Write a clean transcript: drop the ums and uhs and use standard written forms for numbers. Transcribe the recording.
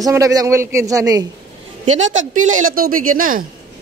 Asa man dapit ang Wilkins ani? Yan na, tagpila ila tubig yan na.